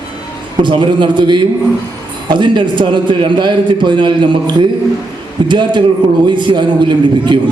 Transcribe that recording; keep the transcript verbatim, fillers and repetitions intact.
ഒരു സമരം നടത്തുകയും അതിന്റെ അടിസ്ഥാനത്തിൽ രണ്ടായിരത്തി പതിനാലിൽ നമുക്ക് വിദ്യാർത്ഥികൾക്കുള്ള O E C ആനുകൂല്യം ലഭിക്കുകയുണ്ടായി.